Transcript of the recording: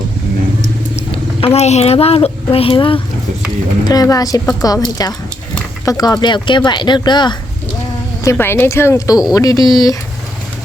เอาไว้ให้นะบ่าวลูกไว้ให้บ่าว ตัวสี่อัน น้าบ่าวสิประกอบให้เจ้า ประกอบแล้วเก็บไว้เด้อเด้อ เก็บไว้ในเทิงตู้ดีๆ